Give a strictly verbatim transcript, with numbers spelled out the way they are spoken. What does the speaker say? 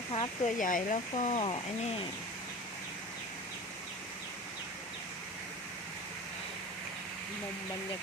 คาร์ฟตัวใหญ่แล้วก็ไอ้นี่ มุมบรรยา